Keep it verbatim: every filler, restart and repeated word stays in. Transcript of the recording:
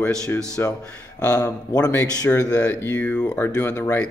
Issues. So um, want to make sure that you are doing the right